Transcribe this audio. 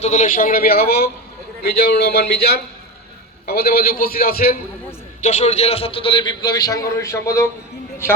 দলের সংগ্রামী আহ্বায়ক মিজানুর রহমান মিজান। আমাদের মাঝে উপস্থিত আছেন যশোর জেলা ছাত্র দলের বিপ্লবী সাংগঠনিক সম্পাদক।